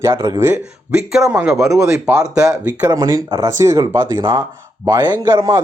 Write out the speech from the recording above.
Theatre இருக்குது. விக்ரம் அங்கே வருவதை பார்த்த விக்ரமனின் ரசிகர்கள் பார்த்தீங்கன்னா பயங்கரமாக.